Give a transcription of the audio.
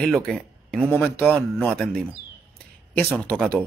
Lo que en un momento dado no atendimos. Eso nos toca a todos.